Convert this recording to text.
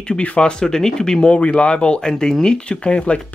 To be faster, they need to be more reliable, and they need to kind of like